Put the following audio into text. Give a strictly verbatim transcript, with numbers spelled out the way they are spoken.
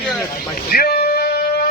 Zio.